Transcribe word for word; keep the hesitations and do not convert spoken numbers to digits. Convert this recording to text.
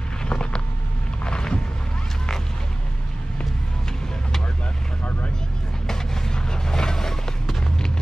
Hard left or hard right.